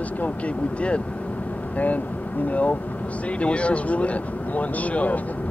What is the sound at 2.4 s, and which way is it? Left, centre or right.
Speech, left.